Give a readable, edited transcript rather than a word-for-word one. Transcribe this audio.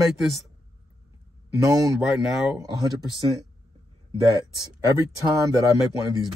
Make this known right now, 100%, that every time that I make one of these